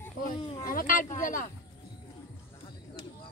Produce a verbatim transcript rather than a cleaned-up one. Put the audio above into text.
আমার কাল খেলা।